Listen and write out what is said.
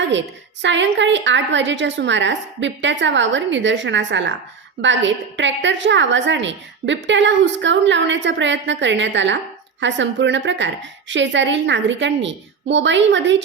बागेत सायंकाळी 8 वाजेच्या सुमारास बिबट्याचा वावर निदर्शनास आला. बागेत ट्रॅक्टरच्या आवाजाने बिबट्याला हुसकावून लावण्याचा प्रयत्न करण्यात आला. हा संपूर्ण प्रकार शेजारील नागरिकांनी मोबाईलमध्ये.